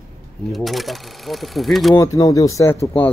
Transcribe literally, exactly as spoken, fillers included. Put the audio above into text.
E vou voltar, volta pro vídeo. Ontem não deu certo com as